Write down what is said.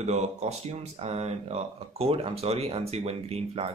The costumes and a code, I'm sorry, and see when green flag.